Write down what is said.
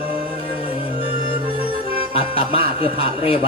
อาตมาคือพระเรว